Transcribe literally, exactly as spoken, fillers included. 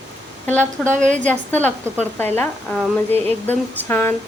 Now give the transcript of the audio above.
ह्याला थोडा वेळ जास्त लागतो परतायला, म्हणजे एकदम छान.